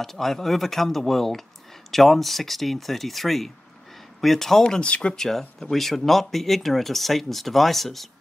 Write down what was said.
I have overcome the world. John 16:33. We are told in Scripture that we should not be ignorant of Satan's devices.